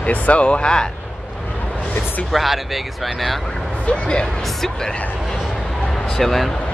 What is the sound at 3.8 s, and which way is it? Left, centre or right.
Speech, left.